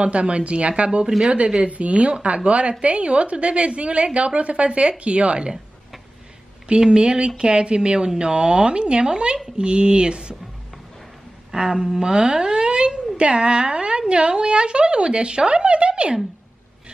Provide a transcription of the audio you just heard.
Pronto, Amandinha, acabou o primeiro deverzinho. Agora tem outro deverzinho legal pra você fazer aqui, olha. Pimelo e Kevin, meu nome, né, mamãe? Isso. Amanda não é a Joluda, é só a Amanda mesmo.